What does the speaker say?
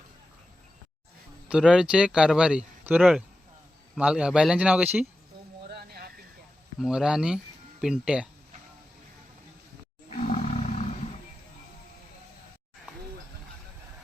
तुरळचे कारभारी. तुरळ माल. बैलांची नाव कशी? मोरा आणि पिंट्या.